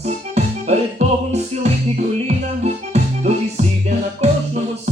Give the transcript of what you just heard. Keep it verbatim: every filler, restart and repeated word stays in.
Перед Богом схилити коліна, тоді зійде на кожного.